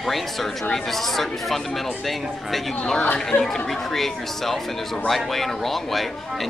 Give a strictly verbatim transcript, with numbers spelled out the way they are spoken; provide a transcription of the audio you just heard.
Brain surgery, there's a certain fundamental thing that you learn and you can recreate yourself, and there's a right way and a wrong way, and